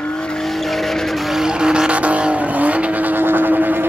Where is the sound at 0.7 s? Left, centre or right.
Centre.